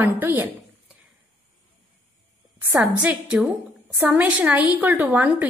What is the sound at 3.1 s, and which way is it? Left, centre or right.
Speech, centre.